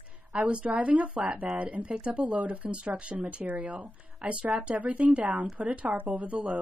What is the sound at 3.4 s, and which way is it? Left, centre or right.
Speech, right.